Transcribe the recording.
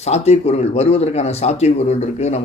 சாத்தியக்கூறுகள் வருவதற்கான சாத்தியக்கூறுகள் இருக்குது. நம்ம.